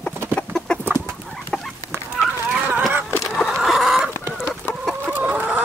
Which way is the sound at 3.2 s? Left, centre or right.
Centre.